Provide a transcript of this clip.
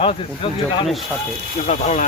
অতি যত্নের সাথে।